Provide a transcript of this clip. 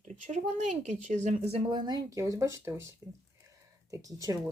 Червоненький чи земляненький. Ось бачите, ось він такий червоний.